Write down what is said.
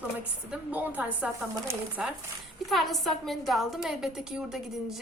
Istedim. Bu 10 tanesi zaten bana yeter. Bir tane ıslak mendil aldım. Elbette ki yurda gidince.